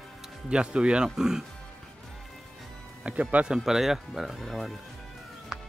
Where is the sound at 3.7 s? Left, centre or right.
Centre.